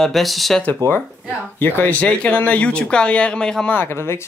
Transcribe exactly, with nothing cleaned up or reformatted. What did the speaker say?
Beste setup hoor. Ja. Hier kan je zeker een uh, YouTube carrière mee gaan maken, dat weet ik.